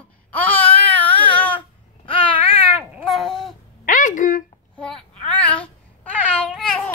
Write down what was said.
Egg.